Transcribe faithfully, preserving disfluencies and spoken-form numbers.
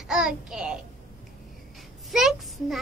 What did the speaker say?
Okay. Six.